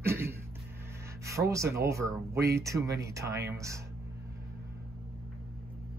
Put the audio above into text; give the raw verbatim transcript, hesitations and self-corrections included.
Frozen over way too many times.